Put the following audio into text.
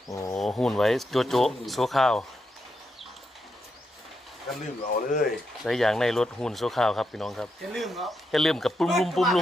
โอ้ หุ้นไว้โจ๊ะโจ๊ะ ชั่วคราว กันลืมเอาเลย ใส่ยางในรถหุ้นชั่วคราวครับพี่น้องครับ อย่าลืมครับ อย่าลืมกับปุ้มลุ่มปุ้มลุ่ม